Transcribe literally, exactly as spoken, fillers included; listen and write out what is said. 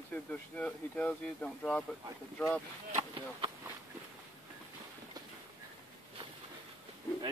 Tube till he tells you, don't drop it. If it drops, let go.